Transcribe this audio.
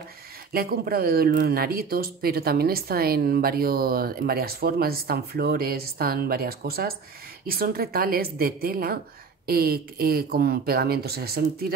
La he comprado de lunaritos, pero también está en varias formas, están flores, están varias cosas. Y son retales de tela con pegamentos. O sea, son tiras.